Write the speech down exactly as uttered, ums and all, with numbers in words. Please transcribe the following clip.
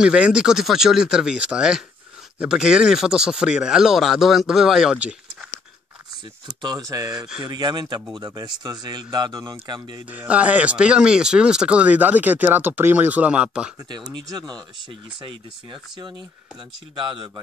Mi vendico, ti faccio l'intervista, eh? Perché ieri mi hai fatto soffrire. Allora, dove, dove vai oggi? Se tutto, cioè, teoricamente a Budapest, se il dado non cambia idea. Ah, eh, spiegami, spiegami questa cosa dei dadi che hai tirato prima lì sulla mappa. Perché ogni giorno scegli sei destinazioni, lanci il dado e vai.